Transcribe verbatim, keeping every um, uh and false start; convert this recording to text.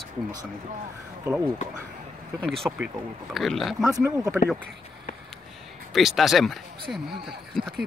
Kunnossa niin kuin tuolla ulkona. Jotenkin sopii tuo ulkopeli. Kyllä. Mä oon semmonen ulkopelijokeri. Pistää semmonen. Semmonen.